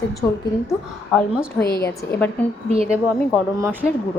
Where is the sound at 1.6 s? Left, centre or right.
Left.